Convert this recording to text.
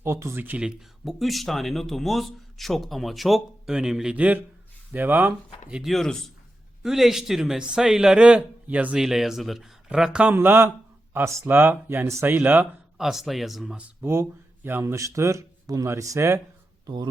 32'lik. Bu 3 tane notumuz çok ama çok önemlidir. Devam ediyoruz. Üleştirme sayıları yazıyla yazılır. Rakamla asla, yani sayıyla asla yazılmaz. Bu yanlıştır. Bunlar ise doğru.